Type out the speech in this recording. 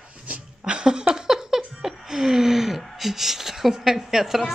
Și tocmai mi-a tras.